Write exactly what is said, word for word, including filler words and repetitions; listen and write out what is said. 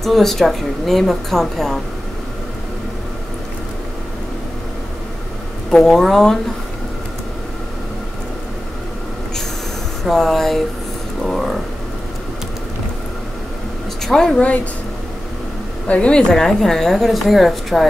Lewis structure. Name of compound. Boron trifluor. Is tri right? Wait, give me a second. I can't. I gotta figure out if tri.